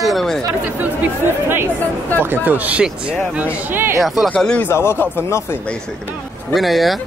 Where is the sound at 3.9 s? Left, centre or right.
Centre.